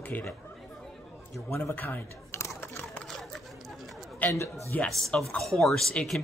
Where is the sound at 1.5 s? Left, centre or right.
Left.